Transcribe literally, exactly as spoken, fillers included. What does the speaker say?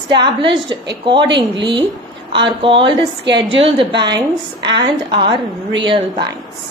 Established accordingly are called scheduled banks and are real banks.